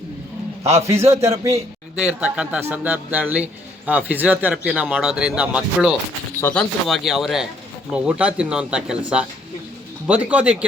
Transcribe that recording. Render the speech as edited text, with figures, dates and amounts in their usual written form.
ಆ ಫಿಸಿಯೋಥೆರಪಿ ಆಗದೇ ಇರತಕ್ಕಂಥ ಸಂದರ್ಭದಲ್ಲಿ ಆ ಫಿಸಿಯೋಥೆರಪಿನ ಮಾಡೋದ್ರಿಂದ ಮಕ್ಕಳು ಸ್ವತಂತ್ರವಾಗಿ ಅವರೇ ಊಟ ತಿನ್ನುವಂಥ ಕೆಲಸ, ಬದುಕೋದಕ್ಕೆ.